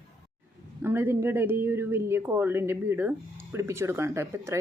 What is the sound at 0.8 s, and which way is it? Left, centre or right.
Speech, centre.